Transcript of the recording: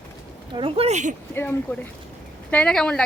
ওরম করে এরম করে, জানি না কেমন লাগে।